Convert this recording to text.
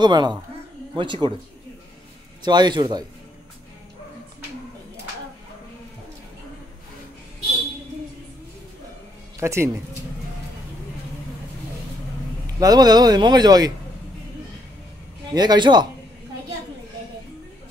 വേണോ? മൊച്ചിക്കോട് വായി വെച്ച് കൊടുത്താൽ മതി. കച്ചിന്നെ അത് മതി, അത് മതി. മോൻ കഴിച്ചോ ബാക്കി? നീ കഴിച്ചോ?